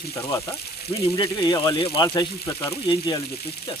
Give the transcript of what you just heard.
తర్వాత మేము ఇమీడియట్గా వాళ్ళ సజెషన్స్ ప్రకారం ఏం చేయాలని చెప్పేసి చేస్తాం.